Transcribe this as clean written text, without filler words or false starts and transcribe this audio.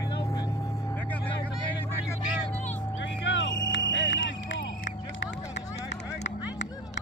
Back up, back up, back up there. There you go. Hey, nice ball. Just work on this, guys, right?